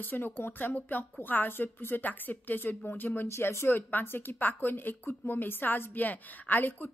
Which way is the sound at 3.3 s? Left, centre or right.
Left.